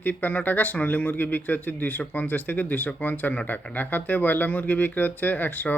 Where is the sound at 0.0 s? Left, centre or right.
Left.